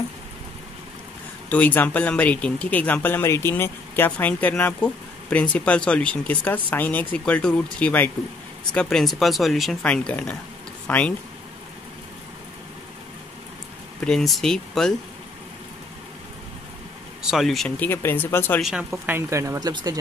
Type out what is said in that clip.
तो example number 18, ठीक है। एग्जाम्पल नंबर 18 में क्या फाइंड करना है आपको, प्रिंसिपल सॉल्यूशन किसका, sine x equal to √3/2, इसका principal solution find करना है। Find principal solution, ठीक है। प्रिंसिपल सॉल्यूशन आपको फाइंड करना है, मतलब इसका।